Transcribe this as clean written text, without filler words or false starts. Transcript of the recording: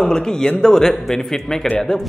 உங்களுக்கு எந்த ஒரு பெனிஃபிட்டுமே கிடையாது.